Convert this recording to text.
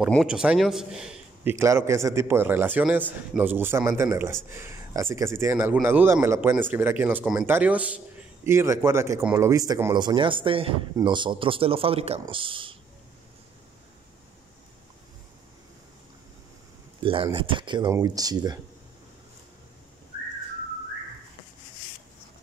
Por muchos años y claro que ese tipo de relaciones nos gusta mantenerlas. Así que si tienen alguna duda me la pueden escribir aquí en los comentarios y recuerda que como lo viste, como lo soñaste, nosotros te lo fabricamos. La neta quedó muy chida.